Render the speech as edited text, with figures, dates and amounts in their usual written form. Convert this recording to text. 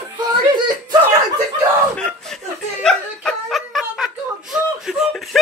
Fuck, it's time to go! The theatre came and the God.